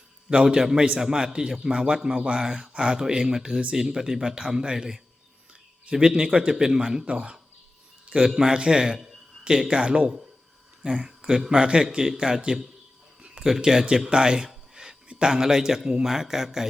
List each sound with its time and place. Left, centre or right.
0.3 s a man's voice: centre
5.9 s a man's voice: centre
13.2 s a sound: centre
13.6 s a man's voice: centre